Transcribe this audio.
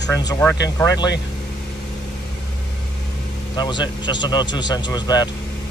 Trims are working correctly. That was it, just an O2 sensor was bad.